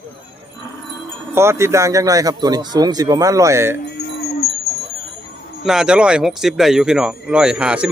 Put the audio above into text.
คอติดด่างจักหน่อยครับตัวนี้ สูงสิประมาณ 100 น่าจะ 160 ได้อยู่พี่น้อง 150